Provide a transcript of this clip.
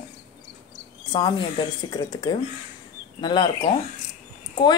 சாமியை தரிசிக்கிறதுக்கு நல்லாயிருக்கும். கோயில்.